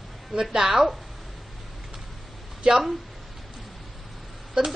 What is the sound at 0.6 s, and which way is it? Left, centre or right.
Speech, centre.